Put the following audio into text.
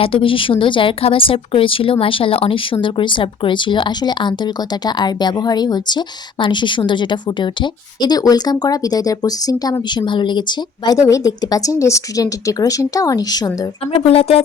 এত বেশি সুন্দর, যারা খাবার সার্ভ করেছিল মাশাআল্লাহ অনেক সুন্দর করে সার্ভ করেছিল। আসলে আন্তরিকতাটা আর ব্যবহারই হচ্ছে মানুষের সৌন্দর্যটা ফুটে ওঠে। এদের welcome করা, বিদায় দেওয়ার প্রসেসিংটা আমার ভীষণ ভালো লেগেছে। By the way, দেখতে পাচ্ছেন রেস্টুরেন্টের ডেকোরেশনটা অনেক সুন্দর। আমরা ভোলাতে।